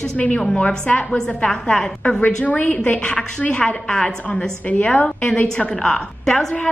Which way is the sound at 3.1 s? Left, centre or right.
Left.